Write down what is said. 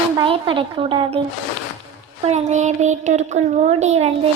பயப்படக்கூடாது. குழந்தையை வீட்டிற்குள் ஓடி வந்து.